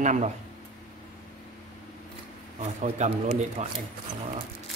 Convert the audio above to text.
Năm rồi. Rồi thôi cầm luôn điện thoại. Đó.